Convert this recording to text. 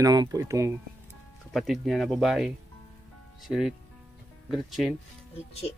Naman po itong kapatid niya na babae, si Gretchen. Richie.